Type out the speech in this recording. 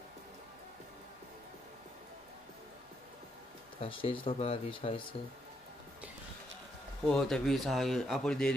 Da steht es nochmal, wie ich heiße. Und dann würde ich sagen, abonniere.